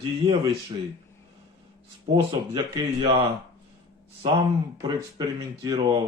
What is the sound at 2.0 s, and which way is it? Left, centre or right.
Speech, centre.